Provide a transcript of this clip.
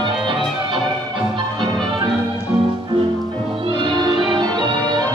(no speech)